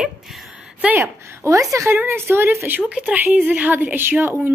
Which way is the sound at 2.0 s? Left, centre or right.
Right.